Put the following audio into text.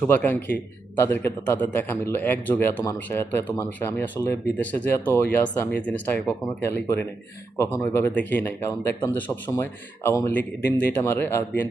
শুভাকাঙ্ক্ষী তাদের দেখা মিললো একযোগে এত মানুষের, এত এত মানুষের। আমি আসলে বিদেশে যে এত ইয়ে আছে আমি এই জিনিসটা আগে কখনো খেয়ালই করি নাই, কখনো ওইভাবে দেখিই নাই। কারণ দেখতাম যে সবসময় আওয়ামী লীগ ডিম দিয়ে মারে আর বিএনপি।